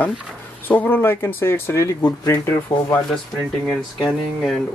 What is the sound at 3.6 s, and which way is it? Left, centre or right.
Speech, centre.